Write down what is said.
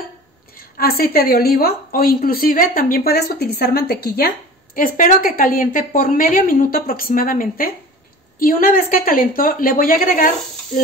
Aceite de olivo o inclusive también puedes utilizar mantequilla. Espero que caliente por medio minuto aproximadamente. Y una vez que calentó, le voy a agregar.